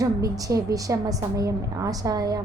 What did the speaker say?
విజృంభించే విషమ సమయం. ఆశయ.